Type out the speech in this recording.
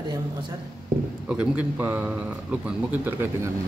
Ada yang masih ada? Oke, mungkin Pak Lukman, mungkin terkait dengan